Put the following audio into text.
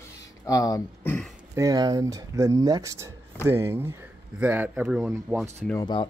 And the next thing that everyone wants to know about